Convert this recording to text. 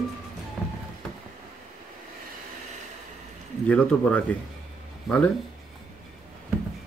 Y el otro por aquí, ¿vale?